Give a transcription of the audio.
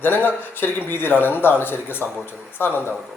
ജനങ്ങൾ ശരിക്കും ഭീതിയിലാണ്. എന്താണ് ശരിക്കും സംഭവിച്ചത്? സാറിന് എന്താണ് തോന്നുന്നത്?